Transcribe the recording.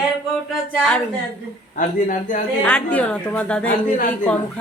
আর দিন, আর দিন, আর দিন। আর দিও না, তোমার দাদা এমনিতেই কম খায়।